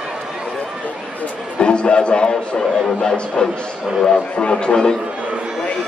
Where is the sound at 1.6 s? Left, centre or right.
Left.